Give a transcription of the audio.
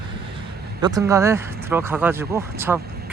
여튼간에 들어가가지고 차.